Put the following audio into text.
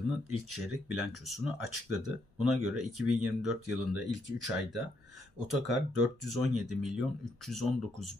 İlk çeyrek bilançosunu açıkladı. Buna göre 2024 yılında ilk 3 ayda Otokar 417 milyon 319